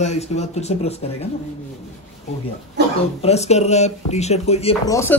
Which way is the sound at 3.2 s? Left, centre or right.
Centre.